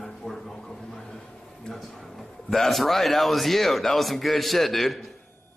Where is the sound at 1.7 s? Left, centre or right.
Centre.